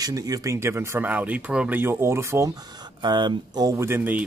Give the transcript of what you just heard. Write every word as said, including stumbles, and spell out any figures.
That you've been given from Audi, probably your order form, um, or within the